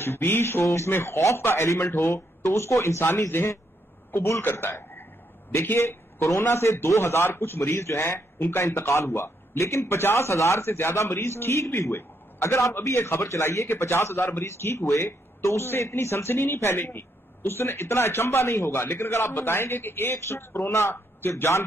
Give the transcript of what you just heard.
तशवीश हो, इसमें खौफ का एलिमेंट हो, तो उसको इंसानी जहन कबूल करता है। देखिए, कोरोना से 2000 कुछ मरीज जो हैं उनका इंतकाल हुआ, लेकिन 50,000 से ज्यादा मरीज ठीक भी हुए। अगर आप अभी एक खबर चलाइए कि 50,000 मरीज ठीक हुए, तो उससे इतनी सनसनी नहीं फैलेगी, उससे इतना अचंभा नहीं होगा। लेकिन अगर आप बताएंगे कि एक शख्स कोरोना से जान।